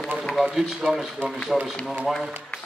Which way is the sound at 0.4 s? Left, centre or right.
Centre.